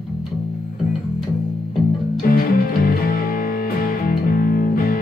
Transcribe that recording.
(no speech)